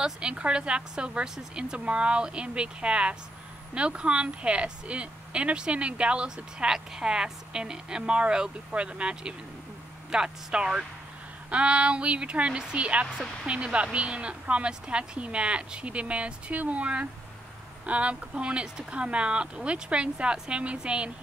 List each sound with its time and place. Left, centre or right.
0.0 s speech: centre